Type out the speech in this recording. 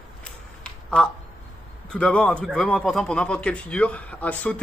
À, tout d'abord, un truc vraiment important pour n'importe quelle figure, à sauter.